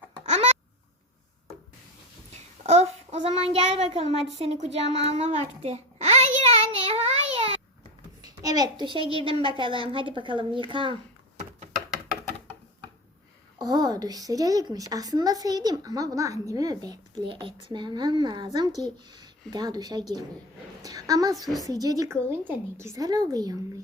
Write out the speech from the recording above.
Ama of, o zaman gel bakalım, hadi seni kucağıma alma vakti. Hayır anne, hayır. Evet, duşa girdim bakalım. Hadi bakalım yıkan. Oo, duş sıcacıkmış. Aslında sevdim ama bunu anneme belli etmemem lazım ki bir daha duşa girmeyeyim. Ama su sıcacık olunca ne güzel oluyormuş.